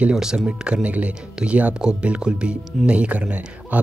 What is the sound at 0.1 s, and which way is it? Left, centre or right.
Speech, centre.